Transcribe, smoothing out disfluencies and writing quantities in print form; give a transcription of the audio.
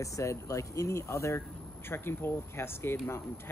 I said, like any other trekking pole with Cascade Mountain.